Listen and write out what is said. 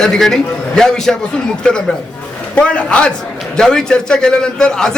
त्या ठिकाणी या विषयापासून मुक्तता मिळाली. पण आज ज्यावेळी चर्चा केल्यानंतर आज.